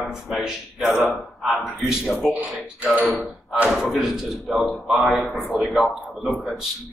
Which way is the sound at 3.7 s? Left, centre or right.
Centre.